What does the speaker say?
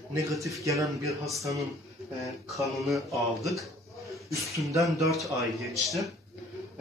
Negatif gelen bir hastanın kanını aldık. Üstünden 4 ay geçti.